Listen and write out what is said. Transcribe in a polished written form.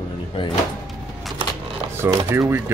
Anything. So here we go.